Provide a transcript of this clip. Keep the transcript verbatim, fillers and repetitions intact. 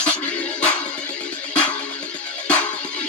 (no speech)